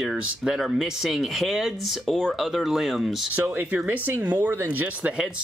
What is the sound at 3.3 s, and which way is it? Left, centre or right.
Speech, right.